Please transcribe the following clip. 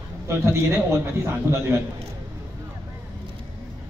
จนคดีได้โอนมาที่ศาลพลเรือน